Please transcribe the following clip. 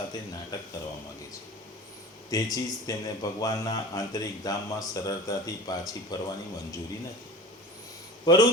સાથે નાટક કરવા માગે છે. તેથી જ તેમને ભગવાનના આંતરિક ધામમાં સરળતાથી પાછી ફરવાની મંજૂરી નથી. પરંતુ.